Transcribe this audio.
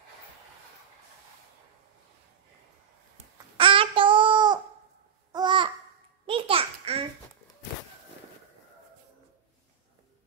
Satu, dua, tiga.